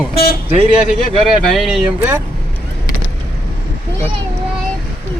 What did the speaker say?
જઈ રહ્યા છે કે ઘરે ઢાઈણી એમ કે.